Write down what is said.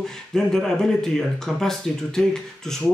then their ability and capacity to